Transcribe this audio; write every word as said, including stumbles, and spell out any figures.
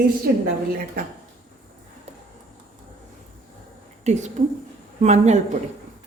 Taste ഉണ്ടാവില്ല കേട്ടോ. Teaspoon മഞ്ഞൾപ്പൊടി.